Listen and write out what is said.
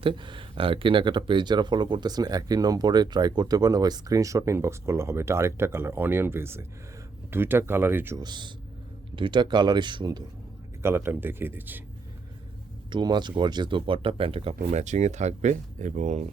কেনাকাটা পেজ যারা ফলো করতেছেন একই নম্বরে ট্রাই করতে পারেন, আবার স্ক্রিনশট ইনবক্স করলে হবে। এটা আরেকটা কালার অনিয়ন বেসে, দুইটা কালারই জোস, দুইটা কালারই সুন্দর। এই কালারটা আমি দেখিয়ে দিচ্ছি। Too much gorgeous dupatta, প্যান্টের কাপড় ম্যাচিংয়ে থাকবে এবং